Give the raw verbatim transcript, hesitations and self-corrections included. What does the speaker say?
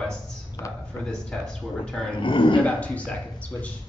Uh, for this test were returned in about two seconds, which